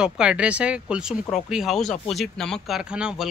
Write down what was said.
shop का address है Kulsum crockery house, opposite नमक कारखाना,